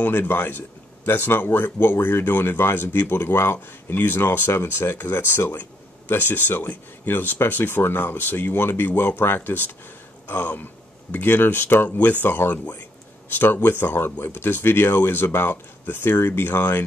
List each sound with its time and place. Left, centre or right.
0.0 s speech: left
4.5 s speech: left